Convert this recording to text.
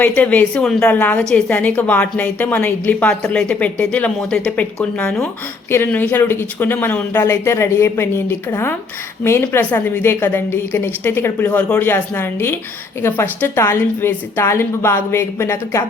అయితే వేసి ఉండ్రాలాగా చేశాను. ఇక వాటిని అయితే మన ఇడ్లీ పాత్రలో అయితే పెట్టయితే ఇలా మూత అయితే పెట్టుకుంటున్నాను. 2 నిమిషాలు ఉడికించుకుంటే మన ఉండ్రాలు అయితే రెడీ అయిపోయినాయండి. ఇక్కడ మెయిన్ ప్రసాదం ఇదే కదండి. ఇక నెక్స్ట్ అయితే ఇక్కడ పులిహోర కూడా చేస్తున్నానండి. ఇక ఫస్ట్ తాలింపు వేసి, తాలింపు బాగా వేగిపోయినాక.